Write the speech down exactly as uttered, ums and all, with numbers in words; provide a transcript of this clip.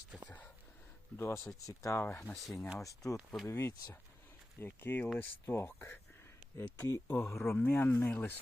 Таке досить цікаве насіння. Ось тут подивіться, який листок, який огроменний листок.